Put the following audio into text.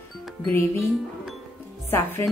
gravy, saffron.